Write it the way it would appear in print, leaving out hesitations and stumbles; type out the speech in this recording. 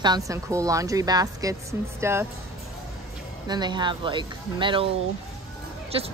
Found some cool laundry baskets and stuff. Then they have like metal, just